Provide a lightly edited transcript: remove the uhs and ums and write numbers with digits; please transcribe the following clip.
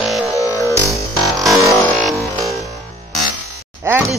And.